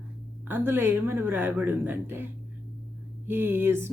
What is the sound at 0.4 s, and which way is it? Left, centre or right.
Speech, centre.